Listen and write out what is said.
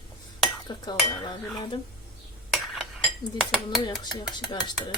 Kakao əlavə elədim. İndi isə bunu yaxşı-yaxşı qarışdıracağam.